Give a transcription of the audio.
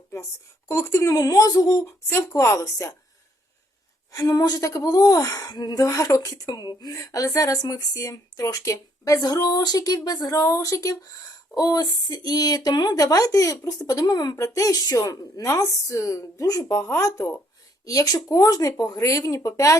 У нас в колективному мозку все вклалося. Ну, може, так і було 2 роки тому. Але зараз ми всі трошки без грошиків, без грошиків. Ось, і тому давайте просто подумаємо про те, що нас дуже багато. І якщо кожний по гривні, по 5